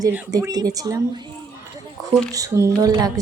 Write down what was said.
দেখতে গেছিলাম, খুব সুন্দর লাগছে।